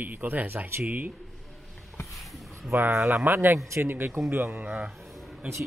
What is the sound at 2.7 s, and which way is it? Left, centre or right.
Speech, right.